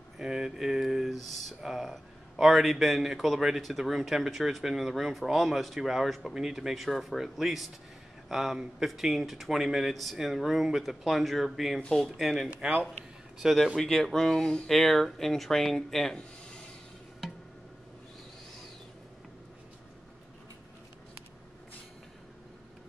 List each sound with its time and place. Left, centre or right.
0.2 s a man's voice: centre
12.4 s speech: right
13.4 s a man's voice: centre